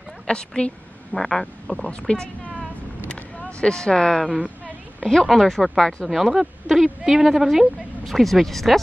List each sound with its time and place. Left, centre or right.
0.3 s a woman's voice: centre
1.9 s a woman's voice: centre
3.1 s a sound: centre
5.0 s speech: centre